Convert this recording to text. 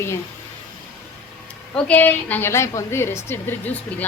Okay, நாங்கள் எல்லாம் இப்போ வந்து ரெஸ்ட் எடுத்துட்டு ஜூஸ் குடிக்கலாம்.